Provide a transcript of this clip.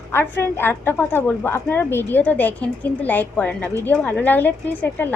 আর friend, আরেকটা কথা বলবো, আপনারা ভিডিও তো দেখেন কিন্তু লাইক করেন না। ভিডিও ভালো লাগলে প্লিজ একটা।